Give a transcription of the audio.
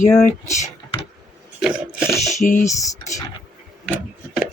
5, 6.